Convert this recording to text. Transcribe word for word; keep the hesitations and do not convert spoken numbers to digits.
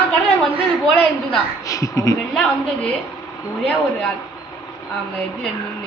கடல் வந்தது போல இருந்துதான். அவங்க எல்லாம் வந்தது ஒரே ஒரு ஆள். அவங்க இது.